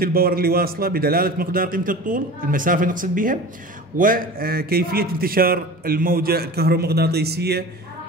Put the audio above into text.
ال power اللي واصله بدلالة مقدار قيمة الطول، المسافة نقصد بها، وكيفية انتشار الموجه الكهرومغناطيسيه.